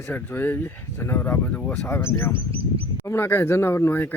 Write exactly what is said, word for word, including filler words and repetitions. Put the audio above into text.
Side જોઈએ એવી જનાવર આ બધું ઓછ આવે ને આમ. હમણાં કાંઈ જનાવરનું અહીં.